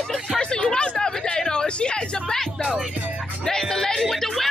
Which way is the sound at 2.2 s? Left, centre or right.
Centre.